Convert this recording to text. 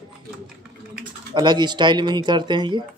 अलग स्टाइल में ही करते हैं ये।